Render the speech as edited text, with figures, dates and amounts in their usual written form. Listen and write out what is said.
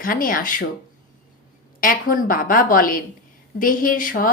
এখানে আসো। এখন বাবা বলেন, দেহের সব।